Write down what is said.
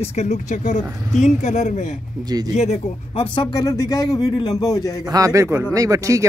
इसका look check करो, 3 colour में है। जी जी। ये देखो, अब सब कलर दिखाएगा वीडियो लंबा हो जाएगा। हाँ बिल्कुल, नहीं बस ठीक है।